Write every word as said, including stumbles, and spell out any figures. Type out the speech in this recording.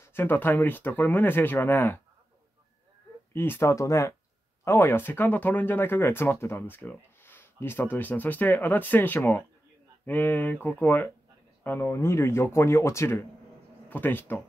センタータイムリーヒット。これ、宗選手がね、いいスタートね。あわやセカンド取るんじゃないかぐらい詰まってたんですけど、いいスタートでした。そして、足立選手も、えー、ここは、あの、二塁横に落ちるポテンヒット。